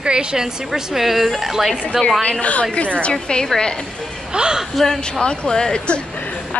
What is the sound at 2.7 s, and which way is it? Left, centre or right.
Speech, left.